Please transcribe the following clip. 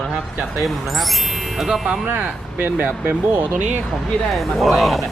นะครับจัดเต็มนะครับ แล้วก็ปั๊มหน้าเป็นแบบ Brembo ตัวนี้ของพี่ได้มาเท่าไหร่ครับเนี่ย?